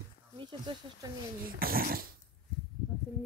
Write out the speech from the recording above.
Mi się coś jeszcze mieni. Na tym.